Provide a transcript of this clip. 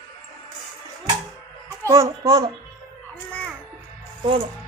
போதும் போதும் போதும்.